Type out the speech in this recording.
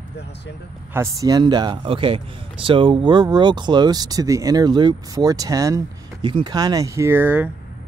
The Hacienda. Hacienda. Okay, so we're real close to the inner loop 410. You can kind of hear.